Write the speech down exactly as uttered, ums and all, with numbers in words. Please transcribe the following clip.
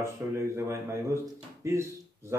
Сёйлегиз деп айтмайбыз. Биз.